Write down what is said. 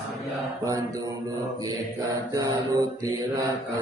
Bandhuṃ loke kaccarucchirakaṃ